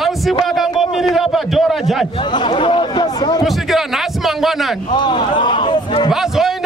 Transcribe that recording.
Usiku akangomirira padhora jaji kusvikira nhasi mangwanani vazoenda.